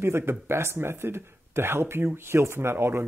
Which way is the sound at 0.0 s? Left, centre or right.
Right.